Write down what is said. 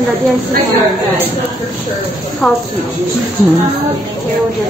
的电系统在 copy。